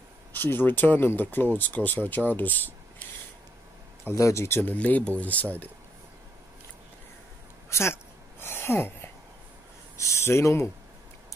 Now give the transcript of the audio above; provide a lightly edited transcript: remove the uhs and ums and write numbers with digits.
She's returning the clothes because her child is allergic to the label inside it. I was like, huh. Say no more.